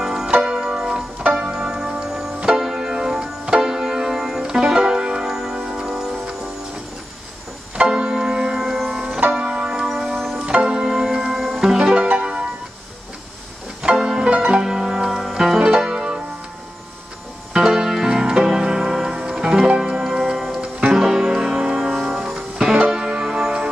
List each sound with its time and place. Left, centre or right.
0.0 s music: centre
7.7 s music: centre
9.8 s music: centre
10.4 s music: centre
12.0 s music: right
14.0 s music: centre
15.6 s music: centre
17.5 s music: centre